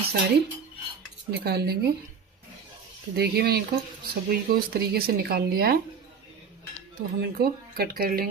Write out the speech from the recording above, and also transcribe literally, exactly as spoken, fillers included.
सारी निकाल लेंगे। तो देखिए मैंने इनको सभी को इस तरीके से निकाल लिया है। तो हम इनको कट कर लेंगे।